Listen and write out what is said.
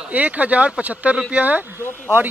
1075 रुपया है। और।